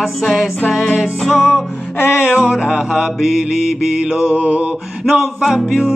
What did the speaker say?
Se stesso e ora Bilibilo non fa più.